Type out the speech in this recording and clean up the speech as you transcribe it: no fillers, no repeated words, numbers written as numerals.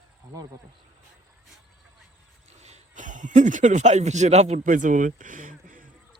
ভালো কথা। ভাই বেশি রাপুট পাইছে বলে।